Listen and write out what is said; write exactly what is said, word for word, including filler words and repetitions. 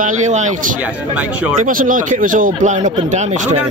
Evaluate. Yes, make sure. It wasn't like it was all blown up and damaged or